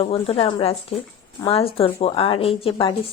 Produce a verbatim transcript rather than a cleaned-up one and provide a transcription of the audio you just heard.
বন্ধুরা, আমরা আজকে মাছ ধরবো। আর এই যে বাড়ির।